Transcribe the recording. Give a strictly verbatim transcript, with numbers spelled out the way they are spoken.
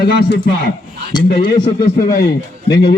பிரகாசிப்பார். இந்த இயேசு கிறிஸ்துவை நீங்கள்.